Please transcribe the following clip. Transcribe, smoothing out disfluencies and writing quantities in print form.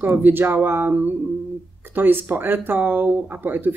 Wiedziałam, kto jest poetą, a poetów